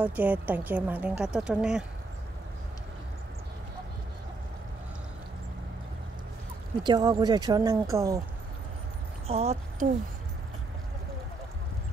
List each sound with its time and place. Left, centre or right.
0.0 s a woman's voice: centre
6.8 s a woman's voice: centre
9.3 s speech: right